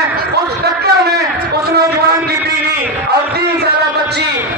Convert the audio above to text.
उस टक्कर में उस नौजवान की बीवी और 3 साल बच्ची।